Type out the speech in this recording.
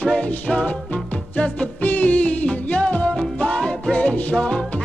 Just to feel your vibration.